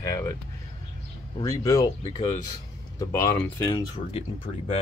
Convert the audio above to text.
Have it rebuilt because the bottom fins were getting pretty bad.